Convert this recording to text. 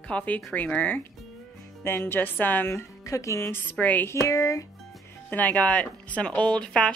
Coffee creamer. Then just some cooking spray here. Then I got some old-fashioned.